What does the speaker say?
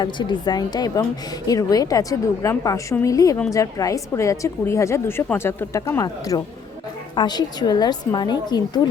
লাগছে ডিজাইনটা এবং এর ওয়েট আছে 2 গ্রাম 500 মিলি এবং যার প্রাইস পড়ে যাচ্ছে 20,275 টাকা মাত্র। আশিক জুয়েলার্স মানেই কিন্তু।